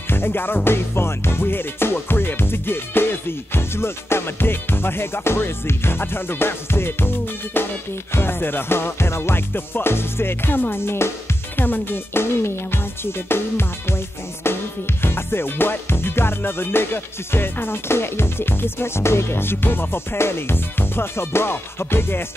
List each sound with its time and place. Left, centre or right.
0.1 s music: left
0.7 s music: left